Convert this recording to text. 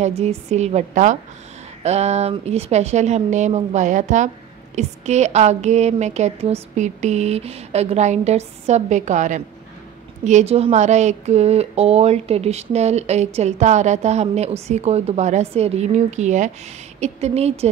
है जी सिलवट्टा, ये स्पेशल हमने मंगवाया था। इसके आगे मैं कहती हूँ स्पीटी ग्राइंडर सब बेकार हैं। ये जो हमारा एक ओल्ड ट्रेडिशनल एक चलता आ रहा था, हमने उसी को दोबारा से रीन्यू किया है। इतनी।